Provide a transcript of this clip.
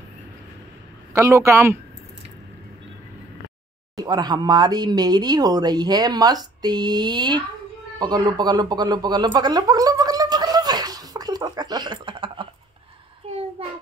कर लो काम। और हमारी मेरी हो रही है मस्ती। पकड़ लो पकड़ लो पकड़ लो पकड़ लो पकड़ लो पकड़ लो पकड़ लो पकड़ लो पकड़ लो पकड़ लो।